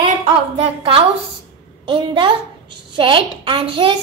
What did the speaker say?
Of the cows in the shed and his.